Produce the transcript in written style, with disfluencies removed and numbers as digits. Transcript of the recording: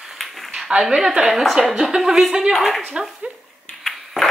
Almeno tre noci al giorno bisogna mangiare.